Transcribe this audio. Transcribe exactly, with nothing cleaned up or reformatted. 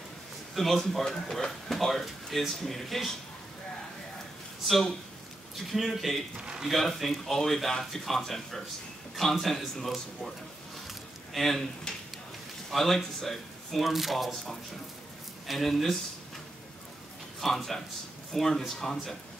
The most important part, part is communication. So to communicate, you gotta think all the way back to content first. Content is the most important. And I like to say, form follows function. And in this context, form is content.